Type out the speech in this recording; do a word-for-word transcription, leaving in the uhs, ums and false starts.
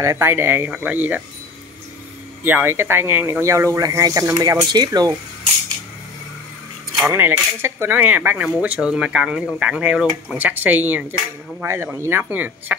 Lại tay đề hoặc là gì đó. Rồi cái tay ngang này con giao lưu là hai trăm năm mươi k bao ship luôn. Còn cái này là cái trắng xích của nó ha, bác nào mua cái sườn mà cần thì con tặng theo luôn, bằng sắt xi nha, chứ này không phải là bằng inox nha, sắt.